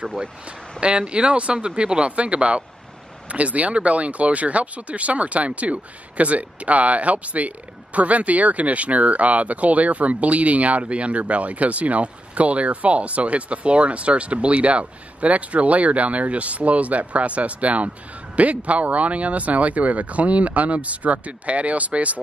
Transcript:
And you know, something people don't think about is the underbelly enclosure helps with your summertime too, because it helps prevent the air conditioner, the cold air from bleeding out of the underbelly, because, you know, cold air falls, so it hits the floor and it starts to bleed out. That extra layer down there just slows that process down. Big power awning on this, and I like that we have a clean, unobstructed patio space.